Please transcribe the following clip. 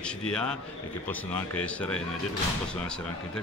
CDA e che possono anche essere, non è detto che non possono essere anche integrati.